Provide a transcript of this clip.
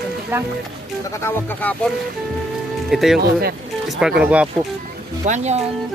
Lang. Nakatawag ka kapon. Ito yung spark na gwapo. Kuan yung.